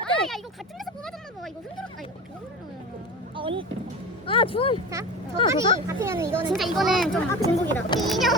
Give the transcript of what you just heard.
아, 야, 이거 같은 데서 뽑아줬나 봐. 이거 흔들었다. 이거 흔들어요. 아, 언니. 아, 주원. 자, 저까지 같으면은 이거는 진짜 이거는 좀 중복이다. 인형.